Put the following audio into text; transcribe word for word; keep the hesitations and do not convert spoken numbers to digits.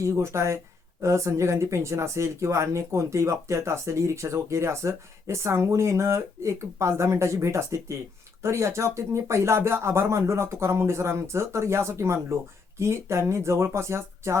ही गोष्ट आहे, अ, संजय गांधी पेन्शन असेल किंवा अन्य कोणत्याही बाबतीत असेल, ई रिक्षाचं वगैरे असं हे सांगून येणं एक पाच दहा मिनिटाची भेट असते ती. तर याच्या बाबतीत मी पहिला आभा आभार मानलो ना तुकाराम मुंढे सरांचं, तर यासाठी मानलो की त्यांनी जवळपास या चार.